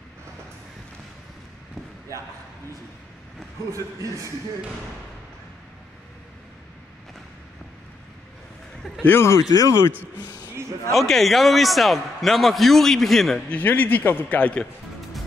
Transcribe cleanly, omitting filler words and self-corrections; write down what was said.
Ja, easy. Hoe is het easy? Heel goed, heel goed. Oké, gaan we weer staan. Nou mag Juri beginnen. Dus jullie die kant op kijken.